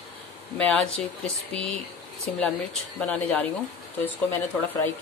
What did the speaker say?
मैं आज क्रिस्पी शिमला मिर्च बनाने जा रही हूँ। तो इसको मैंने थोड़ा फ्राई।